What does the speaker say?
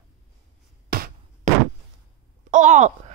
Oh!